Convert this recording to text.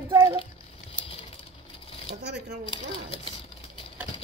Taylor? I thought it come with fries.